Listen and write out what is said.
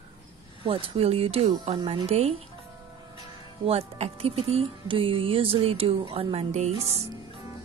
What will you do on Monday? What activity do you usually do on Mondays?